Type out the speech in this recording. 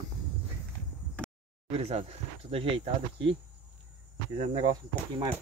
Gurizada, tudo ajeitado aqui. Fizemos um negócio um pouquinho mais.